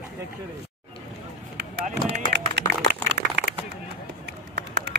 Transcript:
देखते रहिए। ताली बजाइए।